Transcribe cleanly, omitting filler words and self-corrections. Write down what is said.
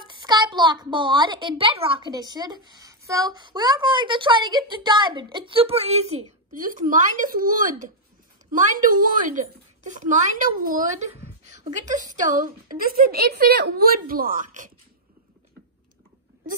Skyblock mod in Bedrock Edition. So we are going to try to get the diamond. It's super easy. Just mine this wood. Mine the wood. Just mine the wood. We'll get the stone. This is an infinite wood block.